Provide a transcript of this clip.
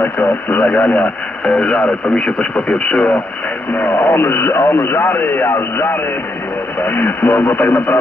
Żagania, Żary, to mi się coś popieprzyło. No, on Żary, ja Żary. No bo tak naprawdę.